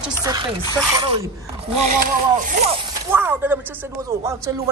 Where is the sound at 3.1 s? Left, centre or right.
Centre.